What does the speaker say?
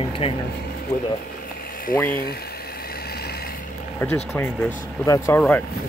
Maintainer with a wing. I just cleaned this, but that's all right.